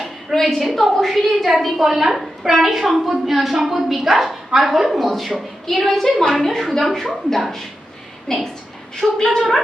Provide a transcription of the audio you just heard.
রয়েছেন তপশিলি জাতি কল্যাণ, প্রাণী সম্পদ বিকাশ আর হল মৎস্য। কি রয়েছে? মাননীয় সুধাংশু দাস। নেক্সট, শুক্লাচরণ।